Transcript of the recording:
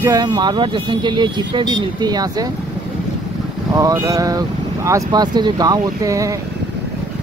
जो है मारवाड़ जंक्शन के लिए जीपें भी मिलती है यहाँ से, और आसपास के जो गांव होते हैं।